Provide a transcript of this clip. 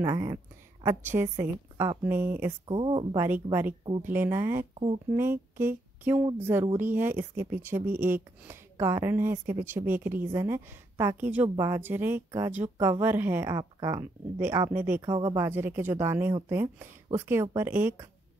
है। अच्छे से आपने इसको बारीक बारीक कूट लेना है। कूटने के क्यों ज़रूरी है, इसके पीछे भी एक कारण है, इसके पीछे भी एक रीज़न है, ताकि जो बाजरे का जो कवर है आपका, आपने देखा होगा बाजरे के जो दाने होते हैं उसके ऊपर एक